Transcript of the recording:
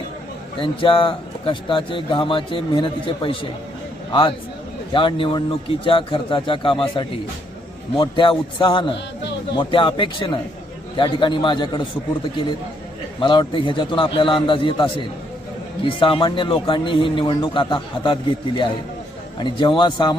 त्यांच्या कष्टाचे, घामाचे, मेहनतीचे पैसे आज ह्या निवडणुकीच्या खर्चाच्या कामासाठी मोठ्या उत्साहानं, मोठ्या अपेक्षेनं त्या ठिकाणी माझ्याकडे सुपूर्त केलेत. मला वाटतं ह्याच्यातून आपल्याला अंदाज येत असेल की सामान्य लोकांनी ही निवडणूक आता हातात घेतलेली आहे आणि जेव्हा सामान्य